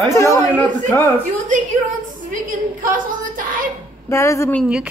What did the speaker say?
I tell you not to cuss. You think you don't freaking cuss all the time? That doesn't mean you